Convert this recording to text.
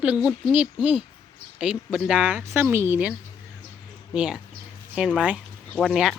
แล้วหงุดหงิดนี่ ไอ้บรรดาสามีเนี่ย เนี่ย เห็นไหม วันเนี้ย